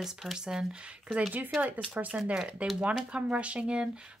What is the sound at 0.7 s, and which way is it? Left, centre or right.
Speech, right.